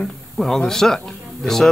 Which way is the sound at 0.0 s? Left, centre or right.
Centre.